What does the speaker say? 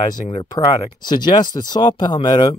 Their product suggests that saw palmetto